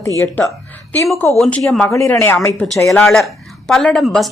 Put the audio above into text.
8 திமுக ஒன்றிய மகளிரணி அமைப்பு செயலாளர். பல்லடம் பஸ்.